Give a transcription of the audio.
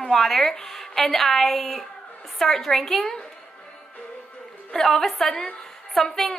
Water, and I start drinking, and all of a sudden something